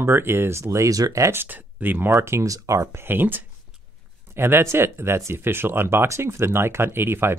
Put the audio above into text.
Number is laser etched. The markings are paint. And that's it. That's the official unboxing for the Nikon 85.